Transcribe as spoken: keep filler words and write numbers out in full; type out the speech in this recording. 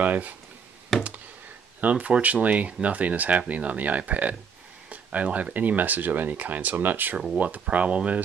Unfortunately, nothing is happening on the iPad. I don't have any message of any kind, so I'm not sure what the problem is.